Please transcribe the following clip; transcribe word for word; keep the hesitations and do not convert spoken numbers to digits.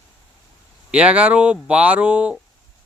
এগারো বারো।